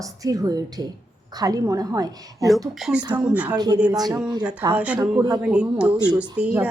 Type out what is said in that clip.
অস্থির হয়ে ওঠে। খালি মনে হয় এতক্ষণ ঠাকুর না খেয়ে রয়েছে, তাড়াতাড়ি করে কোনো মতে।